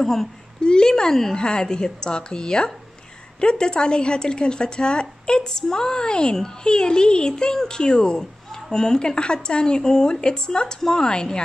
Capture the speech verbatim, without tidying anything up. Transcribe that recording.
لهم: لمن هذه الطاقية؟ ردت عليها تلك الفتاة: It's mine، هي لي، thank you. وممكن أحد تاني يقول: It's not mine.